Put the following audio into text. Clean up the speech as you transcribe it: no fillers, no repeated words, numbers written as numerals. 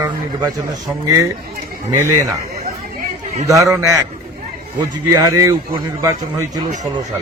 নির্বাচনের সঙ্গে মেলে না। উদাহরণ এক, কোচবিহারে উপনির্বাচন হয়েছিল 16 সালে।